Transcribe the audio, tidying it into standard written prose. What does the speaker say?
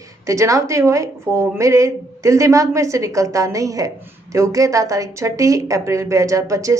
તે જણાવતી હોય, "वो मेरे दिल दिमाग में से निकलता नहीं है" તેવું કહેતા તારીખ 6 એપ્રિલ 2025.